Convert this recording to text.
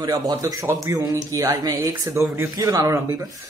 और बहुत लोग शौक भी होंगे कि आज मैं एक से दो वीडियो क्यों बना रहा हूँ लंबी पर।